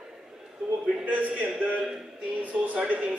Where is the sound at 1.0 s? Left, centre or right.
Right.